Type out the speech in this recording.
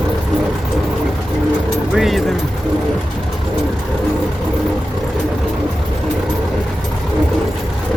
Виїдемо.